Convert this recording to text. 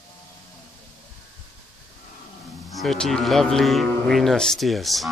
30 lovely weaner steers.